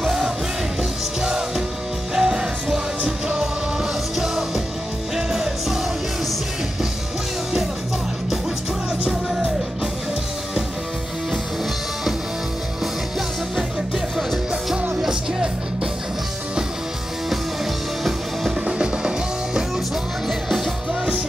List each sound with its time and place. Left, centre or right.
0.0 s music: centre
2.1 s music: centre
13.6 s music: centre
18.7 s music: centre
20.2 s music: centre